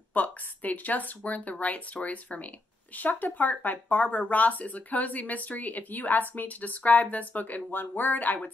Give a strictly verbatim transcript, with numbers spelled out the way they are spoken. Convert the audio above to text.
books. They just weren't the right stories for me. Shucked Apart by Barbara Ross is a cozy mystery. If you ask me to describe this book in one word, I would